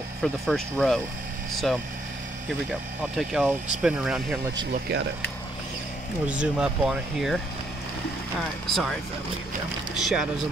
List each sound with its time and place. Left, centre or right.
0.2 s speech: centre
3.0 s speech: centre
4.7 s speech: right
6.2 s speech: centre
8.6 s speech: centre
9.9 s speech: centre